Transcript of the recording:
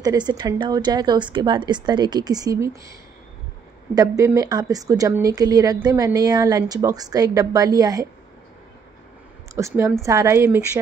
तरह से ठंडा हो जाएगा। उसके बाद इस तरह के किसी भी डब्बे में आप इसको जमने के लिए रख दें। मैंने यहाँ लंच बॉक्स का एक डब्बा लिया है, उसमें हम सारा ये मिक्सचर।